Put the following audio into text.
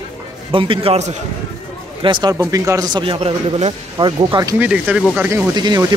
Bumping cars, crash car, bumping cars सब यहाँ पर अवेलेबल है। और गो कार्किंग भी देखते हैं, अभी गो कार्किंग होती कि नहीं होती।